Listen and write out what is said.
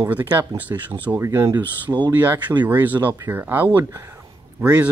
Over the capping station. So what we're going to do is slowly actually raise it up here. I would raise